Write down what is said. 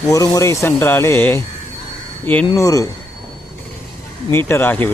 ஒரு முறை சென்றாலே 800 மீட்டர் ஆகிவிடும்.